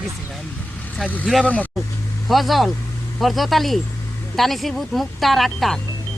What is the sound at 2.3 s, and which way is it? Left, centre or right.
Speech, centre.